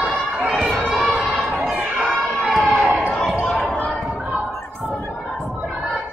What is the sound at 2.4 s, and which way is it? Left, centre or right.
Run, centre.